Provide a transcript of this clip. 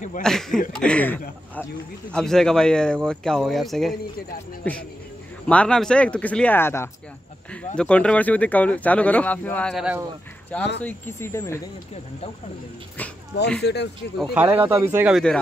अभिषेक का भाई ये देखो क्या हो गया अभिषेक। मारना अभिषेक, तो किस लिए आया था? जो कंट्रोवर्सी हुई थी चालू करो। माफी मांग रहा है वो। 421 सीटें मिल गई, अब क्या घंटा उखाड़ लेंगे? बहुत सीटें उसकी उखाड़ेगा तो अभिषेक अभी तेरा।